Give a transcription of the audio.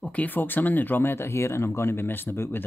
Okay folks, I'm in the drum editor here and I'm going to be messing about with